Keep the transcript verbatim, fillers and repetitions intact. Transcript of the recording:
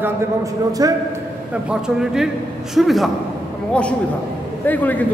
জানতে পারবো সেটা হচ্ছে ভার্চুয়াল রিয়েলিটির সুবিধা এবং অসুবিধা, এইগুলি কিন্তু।